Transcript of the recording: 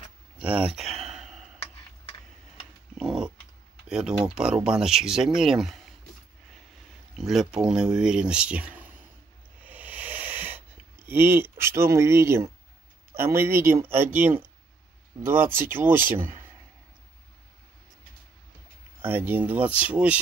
Так. Ну, я думаю, пару баночек замерим для полной уверенности. И что мы видим? А мы видим 1,28. 1,28.